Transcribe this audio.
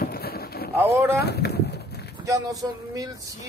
Ahora ya no son 1100.